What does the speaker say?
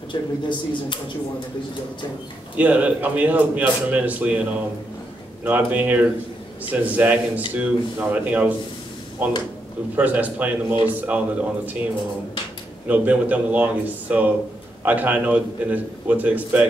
Particularly this season, since you're one of the leaders of the team? Yeah, I mean, it helped me out tremendously, and I've been here since Zach and Stu. I think I was on the person that's playing the most out on the team. Been with them the longest, so I kind of know what to expect.